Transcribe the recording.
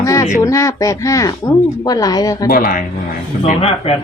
50585 อู้บ่หลายเลยค่ะ บ่หลายบ่หลาย 25 8